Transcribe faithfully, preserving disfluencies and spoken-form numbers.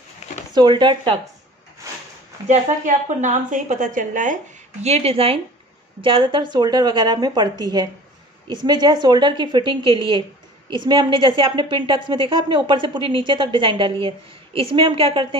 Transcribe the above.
Shoulder Tux. जैसा कि आपको नाम से ही पता चल रहा है, ये डिज़ाइन ज़्यादातर शोल्डर वगैरह में पड़ती है। इसमें जो है शोल्डर की फिटिंग के लिए, इसमें हमने जैसे आपने पिन टक्स में देखा, आपने ऊपर से पूरी नीचे तक डिज़ाइन डाली है। इसमें हम क्या करते हैं।